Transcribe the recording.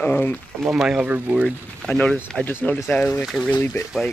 I'm on my hoverboard. I just noticed I had like a really big, like,